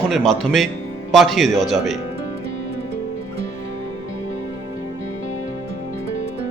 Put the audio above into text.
মাধ্যমে পাঠিয়ে দেওয়া যাবে।